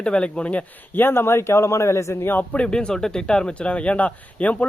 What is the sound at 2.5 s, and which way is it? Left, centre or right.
Speech, centre.